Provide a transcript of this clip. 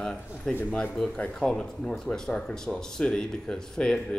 I think in my book I called it Northwest Arkansas City because Fayetteville.